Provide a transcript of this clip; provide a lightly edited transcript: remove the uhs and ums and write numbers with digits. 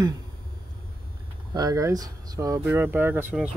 Alright guys, so I'll be right back as soon as